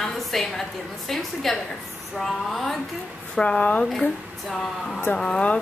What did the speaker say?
The same at the end. The same together. Frog. Frog. And dog. Dog.